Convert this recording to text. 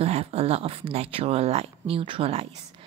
To have a lot of natural light, neutral lights.